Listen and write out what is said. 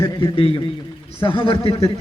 സ്നേഹത്തിന്റെയും സഹവർത്തിത്വ.